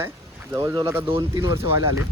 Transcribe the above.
जवळजवळ आता 2-3 वर्ष व्हायला आले.